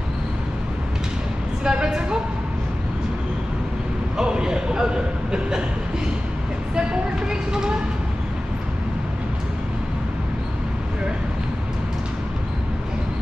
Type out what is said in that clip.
See that red circle? Oh yeah, over there. Step forward for me just a little bit. All right.